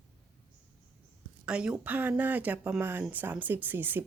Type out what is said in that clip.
อายุผ้าน่าจะประมาณ 30-40